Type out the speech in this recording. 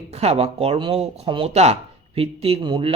শিক্ষা বা কর্মক্ষমতা ভিত্তিক মূল্যায়ন।